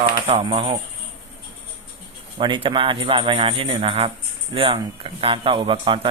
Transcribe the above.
2ม.6 วันนี้จะมาอธิบายใบงานที่1นะครับ เรื่องการต่ออุปกรณ์ต่อ